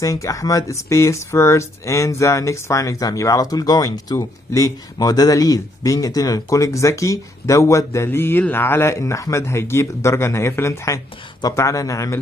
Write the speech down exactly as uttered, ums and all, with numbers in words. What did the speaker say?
Think أحمد space first in the next final exam. يبقى على طول going to. ليه؟ ما هو ده دليل being intelligent، كونك ذكي دوت دليل على ان أحمد هيجيب الدرجة النهائية في الامتحان. طب تعالى نعمل.